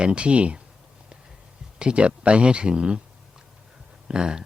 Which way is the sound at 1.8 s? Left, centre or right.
Right.